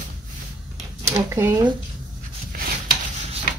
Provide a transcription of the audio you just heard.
Ok.